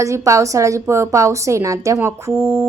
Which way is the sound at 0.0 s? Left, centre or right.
Right.